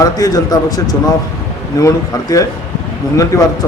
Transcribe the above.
भारतीय जनता पक्ष चुनाव निवडणूक हारते आहे. मुनगंटीवारचा.